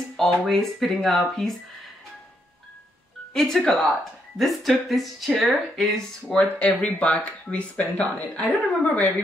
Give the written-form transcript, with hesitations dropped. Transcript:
Always spitting up. It took a lot. This chair is worth every buck we spent on it. I don't remember where we